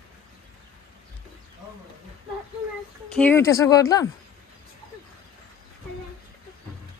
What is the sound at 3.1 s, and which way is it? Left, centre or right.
Speech, centre.